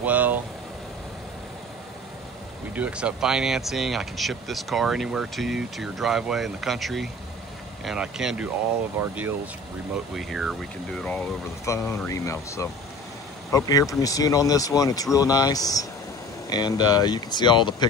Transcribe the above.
Well. We do accept financing. I can ship this car anywhere to you, to your driveway in the country. And I can do all of our deals remotely here. We can do it all over the phone or email. So hope to hear from you soon on this one. It's real nice. And you can see all the pictures.